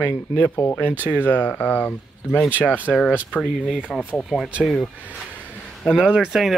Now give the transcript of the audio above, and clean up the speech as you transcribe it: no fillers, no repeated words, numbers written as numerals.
Nipple into the main shaft there. That's pretty unique on a 4.2. Another thing that